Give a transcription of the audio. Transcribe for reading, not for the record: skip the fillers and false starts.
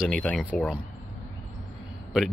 Anything for them. But it